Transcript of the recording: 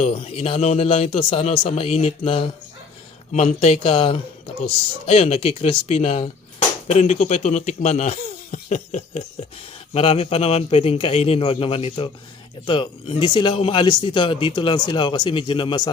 Inaano na lang ito sa mainit na manteca. Tapos ayun, nagki-crispy na. Pero hindi ko pa ito natikman ah. Marami pa naman pwedeng kainin, wag naman ito. Ito, hindi sila umaalis dito, dito lang sila oh, kasi medyo namasa.